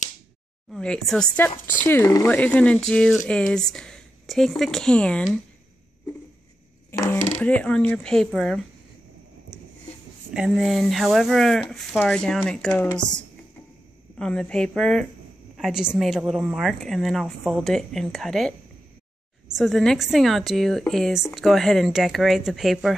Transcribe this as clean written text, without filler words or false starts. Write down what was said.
Alright, so step two, what you're going to do is take the can and put it on your paper, and then however far down it goes on the paper, I just made a little mark, and then I'll fold it and cut it. So the next thing I'll do is go ahead and decorate the paper.